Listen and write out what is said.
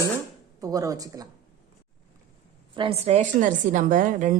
இப்போ ஊற வச்சுக்கலாம். ஃப்ரெண்ட்ஸ், ரேஷன் அரிசி நம்ம 2